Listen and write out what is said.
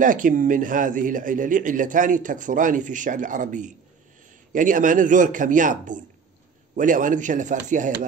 لكن من هذه العلل علتان تكثران في الشعر العربي. يعني أمانة زور كمياب بون ولي أمانة كشان لفارسية هي.